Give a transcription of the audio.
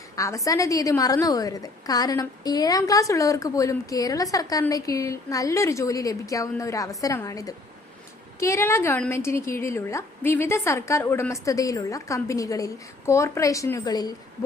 അവസാന തീയതി മറന്നു പോകരുത്. കാരണം ഏഴാം ക്ലാസ് ഉള്ളവർക്ക് പോലും കേരള സർക്കാരിന്റെ കീഴിൽ നല്ലൊരു ജോലി ലഭിക്കാവുന്ന ഒരു അവസരമാണിത്. കേരള ഗവൺമെന്റിന് കീഴിലുള്ള വിവിധ സർക്കാർ ഉടമസ്ഥതയിലുള്ള കമ്പനികളിൽ, കോർപ്പറേഷനുകളിൽ,